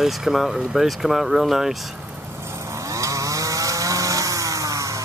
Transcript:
Base come out real nice.